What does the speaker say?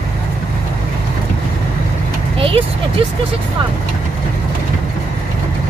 É isso, é disso que a gente fala.